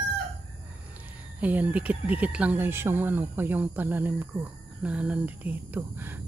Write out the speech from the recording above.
Ayan, dikit-dikit lang guys yung ano ko, yung pananim ko na nandito.